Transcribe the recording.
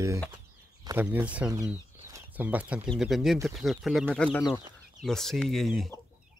También son bastante independientes, pero después la esmeralda los sigue y.